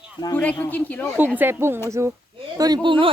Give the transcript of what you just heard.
ผู้ใดคือกินกิโล ปรุงใส่ปรุงบ่ซูตัวนี้ปรุงน้อย